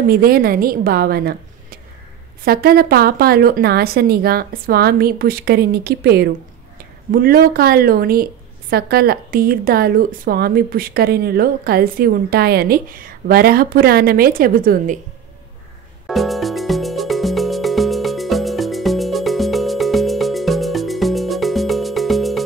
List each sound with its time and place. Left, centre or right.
0.1 s speech: right
16.1 s music: centre